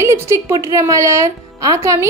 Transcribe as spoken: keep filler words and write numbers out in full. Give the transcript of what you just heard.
Lipstick போட்டுற மலர். ஆ காமி.